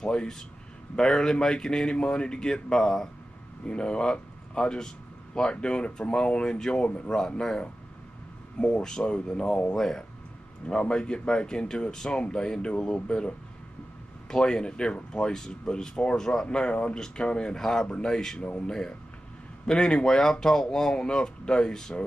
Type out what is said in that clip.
Place, barely making any money to get by. You know, I just like doing it for my own enjoyment right now, more so than all that. I may get back into it someday and do a little bit of playing at different places, but as far as right now, I'm just kind of in hibernation on that. But anyway, I've talked long enough today, so.